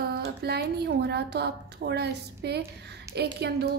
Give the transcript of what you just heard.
Apply नहीं हो रहा तो आप थोड़ा इस पर एक या दो।